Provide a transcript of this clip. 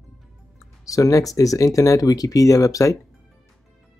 So next is the Internet Wikipedia website.